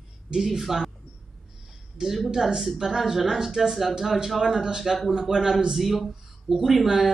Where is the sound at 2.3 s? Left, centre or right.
Centre.